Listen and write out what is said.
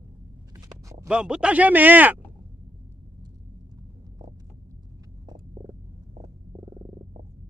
Bambu tá gemendo.